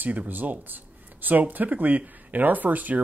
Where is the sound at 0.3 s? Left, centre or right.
Right.